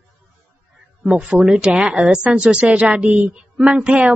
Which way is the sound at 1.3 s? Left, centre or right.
Right.